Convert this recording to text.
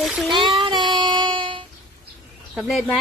แล้วเลย สำเร็จไหม